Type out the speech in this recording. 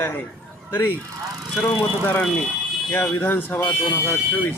आहे. तरी सर्व मतदारांनी या विधानसभा 2024.